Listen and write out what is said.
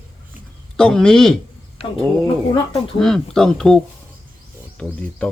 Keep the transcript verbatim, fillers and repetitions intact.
ต้องมี ต้องถูกนะปูเนาะต้องถูก อืมต้องถูก ตัวดีต้อง